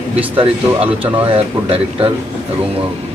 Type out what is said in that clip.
বিস্তারিত আলোচনা হয় এয়ারপোর্ট ডাইরেক্টর এবং